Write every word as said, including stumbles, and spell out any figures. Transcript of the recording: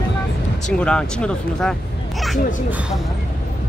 친구랑, 친구도 스무 살? 친구, 친구 잠깐만.